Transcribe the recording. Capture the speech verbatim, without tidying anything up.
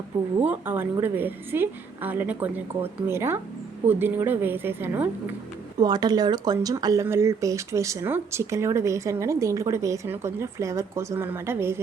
పువ్వు అవన్నీ కూడా వేసేసి, అలానే కొంచెం కొత్తిమీర, పుదీనా కూడా వేసేసాను. వాటర్లో కూడా కొంచెం అల్లం వెల్లుల్లి పేస్ట్ వేసాను. చికెన్లో కూడా వేసాను, కానీ దీంట్లో కూడా వేసాను కొంచెం ఫ్లేవర్ కోసం అనమాట వేసే.